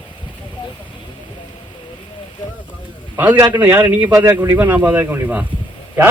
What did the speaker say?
பாதுகாக்கணும். யாரை நீங்கள் பாதுகாக்க முடியுமா? நான் பாதுகாக்க முடியுமா?